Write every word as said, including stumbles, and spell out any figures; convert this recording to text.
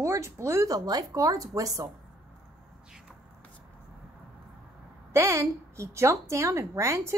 George blew the lifeguard's whistle. Then he jumped down and ran to